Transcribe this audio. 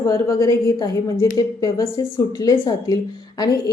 वर वगैरे घेत आहे, म्हणजे ते व्यवस्थित सुटले जातील आणि.